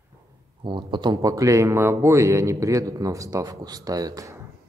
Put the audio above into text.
Вот, потом поклеим мы обои, и они приедут на вставку, ставят.